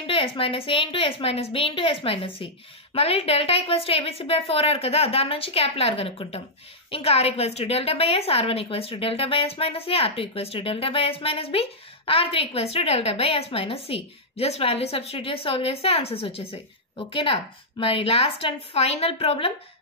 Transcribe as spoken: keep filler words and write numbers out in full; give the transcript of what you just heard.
Into S minus A into S minus B into S minus C. మళ్ళీ delta equals to A B C by four R కదా, దాని నుంచి capital are కనుక్కుంటాం. ఇంకా R equals to delta by S, R one equals to delta by S minus A, R two equals to delta by S minus B, R three equals to delta by S minus C. Just value substitute చేసి solve చేస్తే answers వచ్చేసాయి. ఓకేనా? మరి last and final problem.